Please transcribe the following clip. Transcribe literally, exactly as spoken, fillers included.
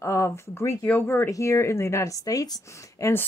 of Greek yogurt here in the United States. And